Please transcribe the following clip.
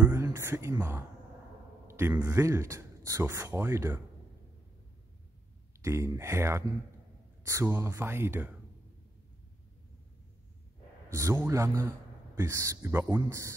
Höhlen für immer, dem Wild zur Freude, den Herden zur Weide. So lange, bis über uns.